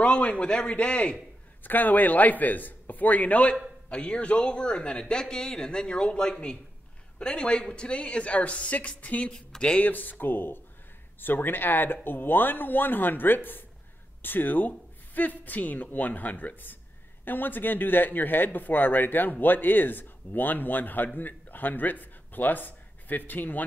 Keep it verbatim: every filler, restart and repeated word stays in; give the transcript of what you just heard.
Growing with every day. It's kind of the way life is. Before you know it, a year's over, and then a decade, and then you're old like me. But anyway, today is our sixteenth day of school. So we're gonna add one one hundredth to fifteen one hundredths. And once again, do that in your head before I write it down. What is one one hundredth plus fifteen one